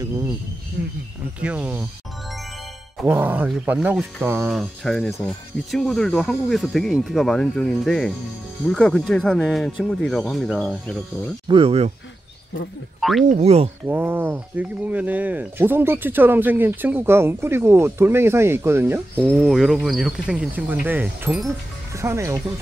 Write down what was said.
귀여워. 와, 이거 만나고 싶다. 자연에서. 이 친구들도 한국에서 되게 인기가 많은 종인데 물가 근처에 사는 친구들이라고 합니다, 여러분. 뭐예요, 왜요? 오, 뭐야. 와, 여기 보면은 고슴도치처럼 생긴 친구가 웅크리고 돌멩이 사이에 있거든요. 오, 여러분, 이렇게 생긴 친구인데 전국 사네요. 호주.